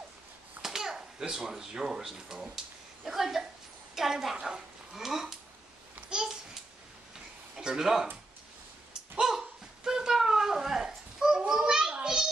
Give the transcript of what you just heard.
No. This one is yours, Nicole. Nicole, done a battle. This. Turn it on. Oh! Boo boo! Boo boo.